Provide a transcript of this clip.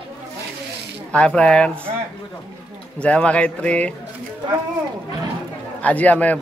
ହାଏ friends, ଜୟ ମା ଗାୟତ୍ରୀ। ଆଜି ଆମେ।